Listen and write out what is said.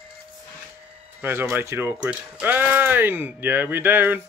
May as well make it awkward. And yeah, we're down.